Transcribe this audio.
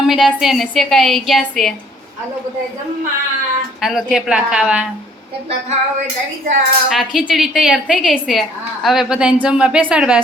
મીડા છે ને શેકાઈ ગયા છે. હાલો બધા જમવા. હાલો થેપલા ખાવા. થેપલા ખાવા હોય તો આવી જાઓ. આ ખીચડી તૈયાર થઈ ગઈ છે. હવે બધાને જમવા બેસાડવા.